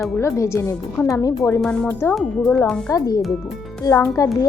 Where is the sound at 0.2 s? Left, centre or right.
Left.